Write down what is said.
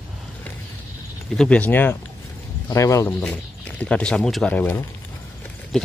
Itu biasanya rewel teman-teman. Ketika disambung juga rewel. Ketika